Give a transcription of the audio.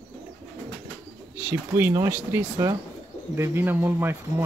Și puii noștri să devină mult mai frumoși.